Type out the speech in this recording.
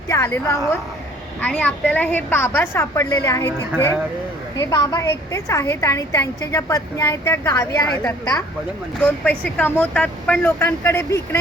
ते आलेलो आहोत आणि आपल्याला हे बाबा सापडलेले आहेत इथे. हे बाबा एकटेच आहेत आणि त्यांच्या ज्या पत्नी आहेत त्या गावी आहेत. आता दोन पैसे कमवतात पण लोकांकडे भीक नाही.